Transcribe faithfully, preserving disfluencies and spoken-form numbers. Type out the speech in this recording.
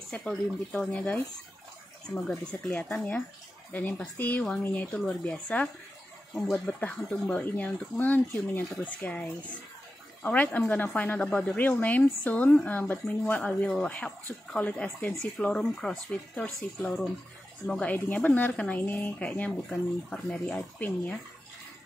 Sepal beetle-nya, guys. Semoga bisa kelihatan ya. Dan yang pasti wanginya itu luar biasa, membuat betah untuk membawainya, untuk menciuminya terus, guys. Alright, I'm gonna find out about the real name soon, um, but meanwhile I will help to call it as Densiflorum cross with Thyrsiflorum. Semoga I D-nya benar karena ini kayaknya bukan Palmeri pink ya.